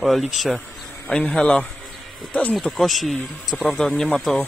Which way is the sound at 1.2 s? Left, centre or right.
Centre.